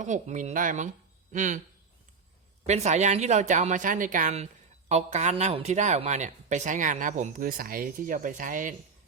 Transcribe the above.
6 มิลได้มั้ง เป็นสายยางที่เราจะเอามาใช้ในการเอาการ์ดนะผมที่ได้ออกมาเนี่ยไปใช้งานนะครับผมคือสายที่จะไปใช้